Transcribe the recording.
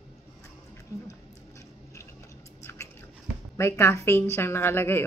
May caffeine siyang nakalagay.